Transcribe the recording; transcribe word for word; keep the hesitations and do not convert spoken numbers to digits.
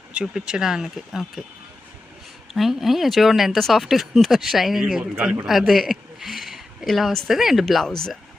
చూపించడానికి. ఓకే, అయ్య, చూడండి ఎంత సాఫ్ట్గా ఉందో, షైనింగ్. ఎగిరిపోతుంది, గాలి పడడం. అదే ఇలా వస్తుంది. And blouse.